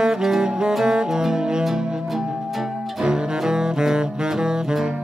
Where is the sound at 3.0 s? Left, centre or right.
Centre.